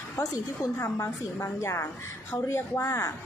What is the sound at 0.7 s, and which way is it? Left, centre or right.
Speech, left.